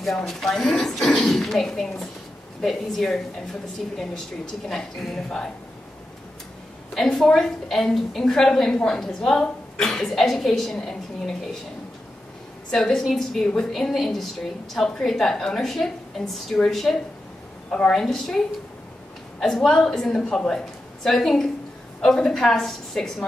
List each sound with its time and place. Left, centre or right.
0.0 s a woman's voice: centre
4.6 s a woman's voice: centre
6.9 s a woman's voice: centre
12.7 s a woman's voice: centre
18.0 s a woman's voice: centre
19.4 s a woman's voice: centre